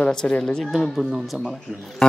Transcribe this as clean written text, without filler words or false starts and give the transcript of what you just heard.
छोराछोरीहरूले चाहिँ एकदमै बुझ्नुहुन्छ मलाई।